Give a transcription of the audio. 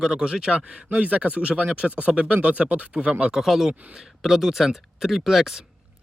Roku życia, no i zakaz używania przez osoby będące pod wpływem alkoholu. Producent Triplex.